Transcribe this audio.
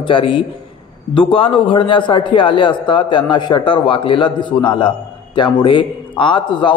कर्मचारी दुकान उघडण्यासाठी आले असता त्यांना शटर वाकलेला दिसून आला. त्यामुळे आत जाऊन.